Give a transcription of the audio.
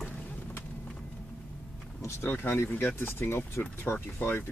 I still can't even get this thing up to 35